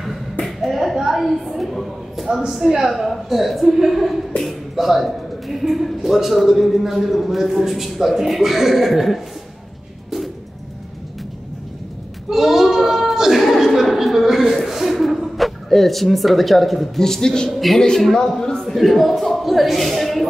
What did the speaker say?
Evet, daha iyisin. Alıştın galiba. Evet. Daha iyi. Barış arada beni dinlendirdi. Bunları hep konuşmuştuk, taktik bu. Gitmedim, gitmedim. Evet, şimdi sıradaki harekete geçtik. Bu ne şimdi, ne yapıyoruz? O toplu hareketlerimiz.